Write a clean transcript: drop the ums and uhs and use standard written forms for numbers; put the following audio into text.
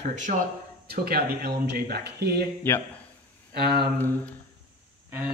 Accurate shot, took out the LMG back here. Yep. And